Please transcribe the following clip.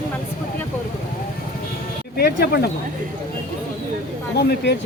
మనస్ఫూర్తిగా కోరుకుంటున్నాను. మీ పేరు చెప్పండి అమ్మా. అమ్మ, మీ పేరు.